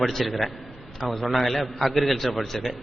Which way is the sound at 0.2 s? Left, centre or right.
Centre.